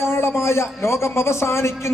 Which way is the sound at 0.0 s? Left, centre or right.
Left.